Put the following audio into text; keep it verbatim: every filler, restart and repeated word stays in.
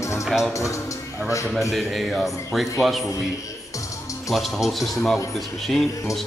One caliper. I recommended a um, brake flush where we flush the whole system out with this machine. Most